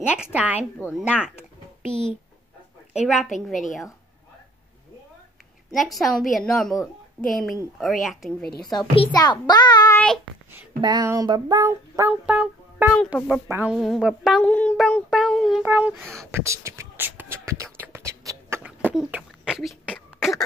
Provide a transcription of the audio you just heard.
Next time will not be a rapping video. Next time will be a normal gaming or reacting video. So peace out. Bye. Bow, bow, bow, bow, bow, bow, bow, bow, bow, bow, bow, bow, bow.